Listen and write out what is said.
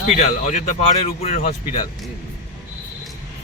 Hospital, Ayodhya পাহাড়ের উপরের hospital.